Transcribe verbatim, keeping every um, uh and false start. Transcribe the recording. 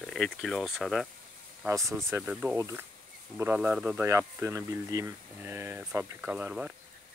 Etkili olsa da asıl sebebi odur. Buralarda da yaptığını bildiğim e, fabrikalar var.